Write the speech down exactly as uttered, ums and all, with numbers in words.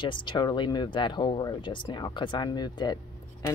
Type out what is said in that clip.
Just totally moved that whole row just now because I moved it. And